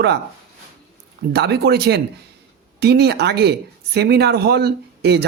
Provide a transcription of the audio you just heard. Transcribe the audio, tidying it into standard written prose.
দাবি করেছেন, তিনি আগে সেমিনার হল এ।